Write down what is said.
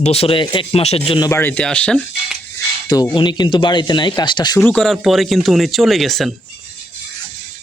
বছরে এক মাসের জন্য বাড়িতে আসেন। তো উনি কিন্তু বাড়িতে নাই, কাজটা শুরু করার পরে কিন্তু উনি চলে গেছেন।